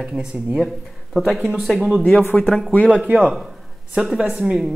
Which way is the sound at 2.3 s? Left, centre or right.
Left.